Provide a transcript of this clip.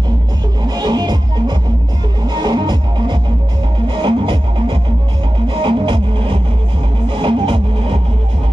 (no speech)